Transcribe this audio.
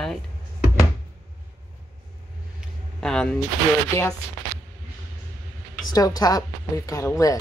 On your gas stovetop, we've got a lid.